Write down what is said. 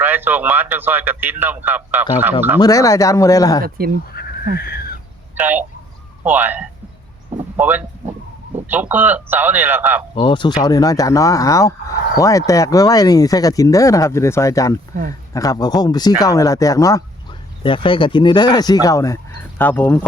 ได้โชคหมานจังซอยกฐินนำครับ ครับ ครับ ครับ มื้อใดล่ะอาจารย์ มื้อใดล่ะ กฐิน ก็ โอ้ย บ่เป็นศุกร์คือเสาร์นี่แหละครับ โอ้ ศุกร์เสาร์นี่เนาะอาจารย์เนาะ เอา ขอให้แตกไวๆ นี่ใส่กฐินเด้อนะครับ จะได้ซอยอาจารย์ ค่ะ นะครับ ก็คงเป็น 49 นี่แหละแตกเนาะ แตกใส่กฐินนี่เด้อ 49 เนี่ย ครับผม